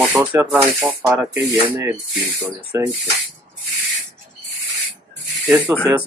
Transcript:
Motor se arranca para que llene el filtro de aceite. Esto se hace.